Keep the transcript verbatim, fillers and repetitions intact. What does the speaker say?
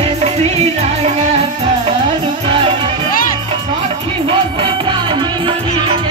सखी हो सिपाही।